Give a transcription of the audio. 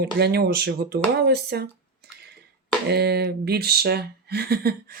Для нього ж і готувалося більше.